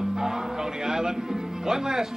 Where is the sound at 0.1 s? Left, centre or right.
Centre.